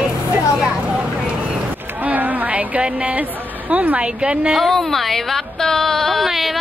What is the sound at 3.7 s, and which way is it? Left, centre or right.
Speech, right.